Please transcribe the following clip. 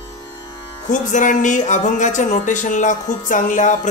खूप जणांनी अभंगाच्या नोटेशनला खूप चांगला.